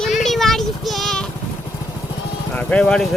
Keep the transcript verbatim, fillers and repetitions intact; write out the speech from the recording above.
લીમડી વાળી છે. હા, કઈ વાડી છે?